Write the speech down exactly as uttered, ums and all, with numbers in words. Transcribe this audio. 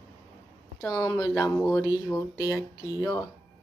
Então, meus amores, voltei aqui, ó.